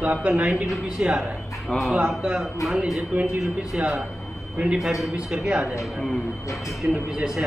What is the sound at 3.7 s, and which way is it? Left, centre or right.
Speech, centre.